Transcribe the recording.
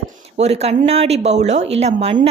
ஒரு கண்ணாடி பவுலோ இல்லை மண்